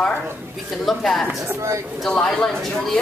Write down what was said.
We can look at Delilah and Julius.